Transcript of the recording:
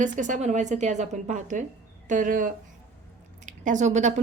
कसा बनवायचा ते आज आपण पाहतोय. तर त्यासोबत आपण.